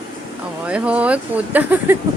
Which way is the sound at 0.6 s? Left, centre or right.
Centre.